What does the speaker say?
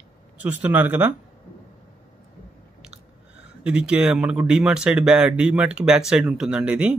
చూస్తున్నారు కదా, ఇది మనకు డీమార్ట్ సైడ్, డీమార్ట్కి బ్యాక్ సైడ్ ఉంటుందండి ఇది.